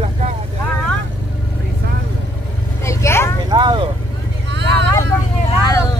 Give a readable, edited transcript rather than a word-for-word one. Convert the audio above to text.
Las cajas de arena. Frisado. ¿El qué? Congelado. Cabal congelado.